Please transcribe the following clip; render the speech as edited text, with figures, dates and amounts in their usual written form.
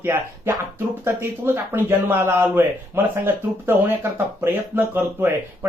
त्या अतृप्ततेतूनच आपण जन्माला आलोय. मला सांगा, तृप्त होण्याकरता प्रयत्न करतोय, पण.